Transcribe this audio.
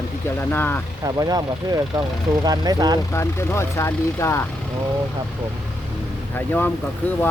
พิจารณา ถ้าบ่ยอมก็คือต้องสู้กันในศาล สู้กันจนฮอดศาลฎีกา โอ้ครับผม ถ้ายอมก็คือว่